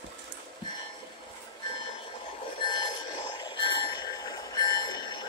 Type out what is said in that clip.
(no speech)